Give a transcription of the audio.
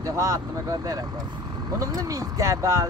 A háta meg a derekam. Mondom, nem így kell beállni.